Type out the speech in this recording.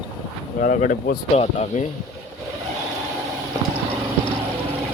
घराकडे पोचतो आता आम्ही.